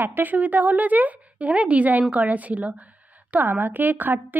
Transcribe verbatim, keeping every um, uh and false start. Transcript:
একটা সুবিধা হলো যে এখানে ডিজাইন করা ছিল, তো আমাকে খাটতে।